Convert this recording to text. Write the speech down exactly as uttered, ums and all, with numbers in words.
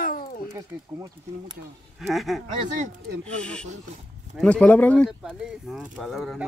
Porque es que como este tiene mucha... Ay, sí, empújalo más por dentro. ¿Unas palabras, güey? No, palabras no.